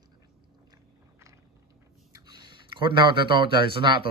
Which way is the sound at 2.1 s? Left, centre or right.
Centre.